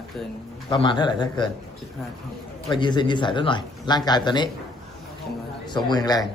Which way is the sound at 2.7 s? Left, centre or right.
Centre.